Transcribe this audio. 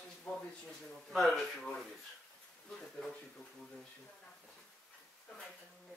Vorbiți 5 minute. Merge și vorbiți. Du-te, te rog, și tu cu dânsii. Stăm aici, nu.